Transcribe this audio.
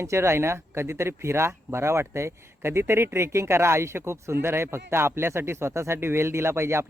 आहे ना, कधीतरी फिरा, बरा वाटतंय. कधीतरी ट्रेकिंग करा, आयुष्य खूप सुंदर आहे. फक्त आपल्यासाठी, स्वतःसाठी वेळ दिला पाहिजे. आपल्या.